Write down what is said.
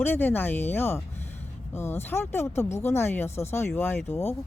오래된 아이예요. 4월 때부터 묵은 아이였어서 이 아이도.